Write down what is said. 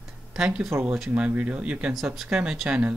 Thank you for watching my video. You can subscribe my channel.